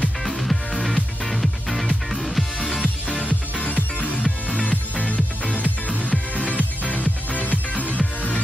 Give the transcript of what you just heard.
(no speech)